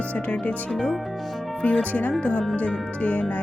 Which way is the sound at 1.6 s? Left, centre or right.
Left.